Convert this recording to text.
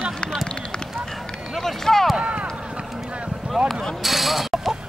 Numer strzał!